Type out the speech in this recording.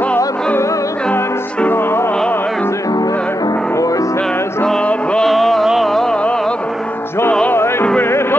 The moon and stars in their courses above, join with